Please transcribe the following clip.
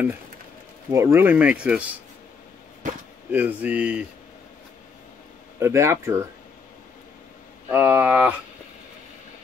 And what really makes this is the adapter.